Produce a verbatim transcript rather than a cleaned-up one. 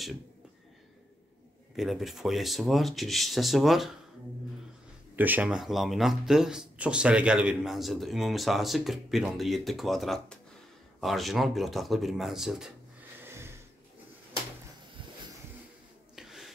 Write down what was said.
Belə bir foyesi var, giriş hissəsi var. Döşəmə laminatdır. Çox səliqəli bir mənzildir. Ümumi sahəsi qırx bir nöqtə yeddi kvadratdır. Orijinal bir otaqlı bir mənzildir.